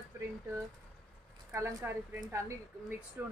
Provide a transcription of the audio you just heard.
Print, Kalamkari print అన్ని mixed.